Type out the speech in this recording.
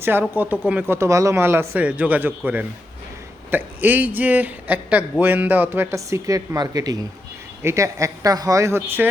আরও কত কমে কত ভালো মাল আছে, যোগাযোগ করেন। তা এই যে একটা গোয়েন্দা অথবা একটা সিক্রেট মার্কেটিং, এটা একটা হয় হচ্ছে।